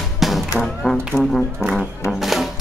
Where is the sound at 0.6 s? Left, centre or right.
Centre.